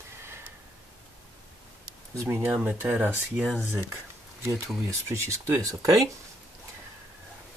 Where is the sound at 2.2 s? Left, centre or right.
Right.